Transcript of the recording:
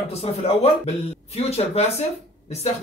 التصريف الأول بال future passive نستخدم.